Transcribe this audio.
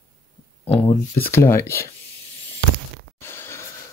Und bis gleich.